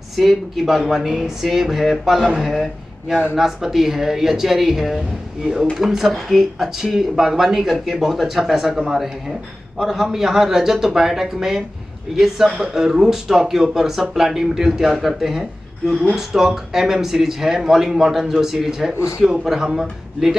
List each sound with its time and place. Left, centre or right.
0.1 s speech: centre
18.9 s a man's voice: left
19.4 s speech: centre